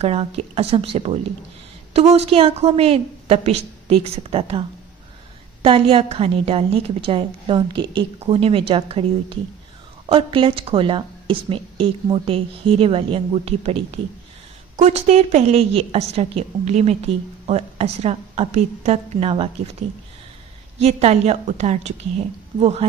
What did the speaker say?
कड़ा के अज़म से बोली तो वो उसकी आंखों में तपिश देख सकता था। तालिया खाने डालने के बजाय लॉन के एक कोने में जा खड़ी हुई थी और क्लच खोला। इसमें एक मोटे हीरे वाली अंगूठी पड़ी थी। कुछ देर पहले ये असरा की उंगली में थी और असरा अभी तक नावाकिफ थी। ये तालिया उतार चुकी है। वो हर।